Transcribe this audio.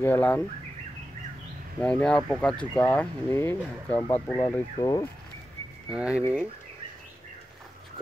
Nah, ini alpukat juga, ini harga 40-an ribu. Nah, ini.